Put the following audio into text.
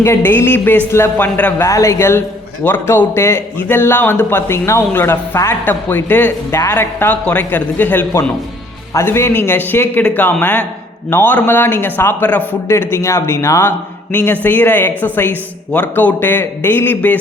நீங்கள் டெய்லி பேஸில் பண்ணுற வேலைகள், ஒர்க் அவுட்டு இதெல்லாம் வந்து பார்த்திங்கன்னா உங்களோட ஃபேட்டை போயிட்டு டைரெக்டாக குறைக்கிறதுக்கு ஹெல்ப் பண்ணும். அதுவே நீங்கள் ஷேக் எடுக்காமல் நார்மலாக நீங்கள் சாப்பிட்ற ஃபுட் எடுத்தீங்க அப்படின்னா நீங்கள் செய்கிற exercise, work out, daily.